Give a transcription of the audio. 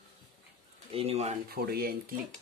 Anyone photo and click.